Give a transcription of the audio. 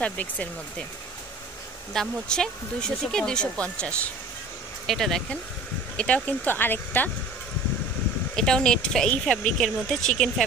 ফ্যাব্রিক্সের মধ্যে দাম হচ্ছে 200 থেকে 250। এটা দেখেন, এটাও কিন্তু আরেকটা, এটাও নেট এই ফ্যাব্রিকের মধ্যে, চিকেন।